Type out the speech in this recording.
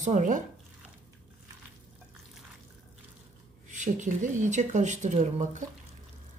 Sonra şu şekilde iyice karıştırıyorum bakın.